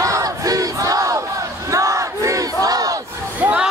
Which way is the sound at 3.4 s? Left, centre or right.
Centre.